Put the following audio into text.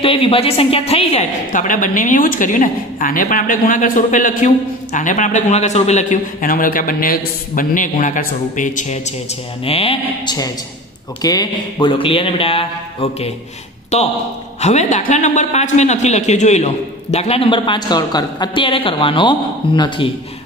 તો એ વિભાજ્ય સંખ્યા થઈ જાય. તો આપણે બંને એવું જ કર્યું ને, આને પણ આપણે ગુણાકાર સ્વરૂપે લખ્યું, આને પણ આપણે ગુણાકાર સ્વરૂપે લખ્યું. એનો મતલબ કે આ બંને ગુણાકાર સ્વરૂપે છે, છે, છે અને છે છે. ઓકે, બોલો, ક્લિયર ને બેટા? ઓકે, તો હવે દાખલા નંબર 5 મેં નથી લખ્યો, જોઈ લો. દાખલા નંબર 5 અત્યારે કરવાનો નથી.